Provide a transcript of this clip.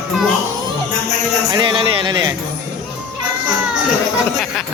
Ng kanilang Ano yan, ano yan, ano yan? At